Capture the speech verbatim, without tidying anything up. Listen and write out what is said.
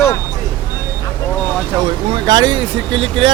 ও আচ্ছা, ওই গাড়ি ক্লিয়ার।